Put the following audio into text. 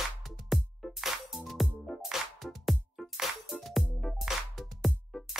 (no speech)